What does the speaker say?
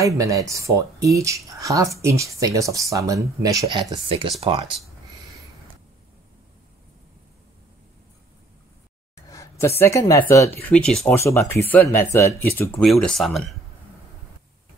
Minutes for each half-inch thickness of salmon measured at the thickest part. The second method, which is also my preferred method, is to grill the salmon.